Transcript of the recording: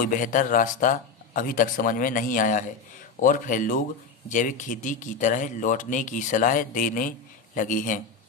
बेहतर रास्ता अभी तक समझ में नहीं आया है और फिर लोग जैविक खेती की तरह लौटने की सलाह देने लगे हैं।